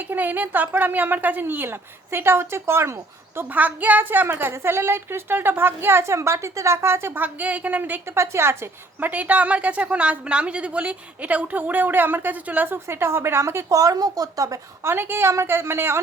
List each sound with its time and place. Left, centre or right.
0.1 s a woman's voice: right
3.3 s a woman's voice: right
8.1 s a woman's voice: right
13.7 s a woman's voice: right
14.8 s a woman's voice: right